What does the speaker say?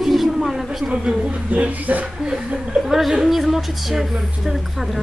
Przecież normalne, weź to w dół. Uważaj, żeby nie zmoczyć się w ten kwadrat.